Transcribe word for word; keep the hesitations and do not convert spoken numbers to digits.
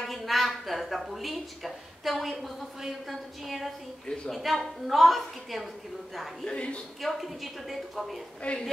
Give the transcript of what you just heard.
Magnatas da política estão usufruindo tanto dinheiro assim. Exato. Então, nós que temos que lutar. Isso, é isso que eu acredito desde o começo. É isso.